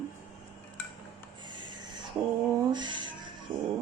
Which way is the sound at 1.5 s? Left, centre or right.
Centre.